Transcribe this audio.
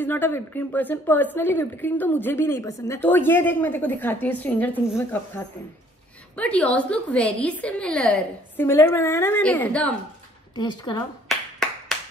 Is not a whipped cream person. Personally whipped cream तो मुझे भी नहीं पसंद है। तो ये देख, मैं तेरे को दिखाती हूँ स्ट्रेंजर थिंग्स में कब खाते हैं। But yours look very similar. Similar बनाया ना मैंने। एकदम। टेस्ट कराओ।